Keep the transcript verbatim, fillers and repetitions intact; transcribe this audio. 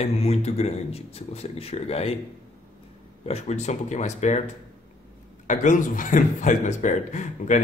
É muito grande. Você consegue enxergar aí? Eu acho que podia ser um pouquinho mais perto. A Ganso faz mais perto. Não.